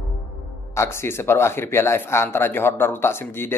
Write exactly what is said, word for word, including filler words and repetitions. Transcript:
Aksi separuh akhir Piala F A antara Johor Darul Takzim J D.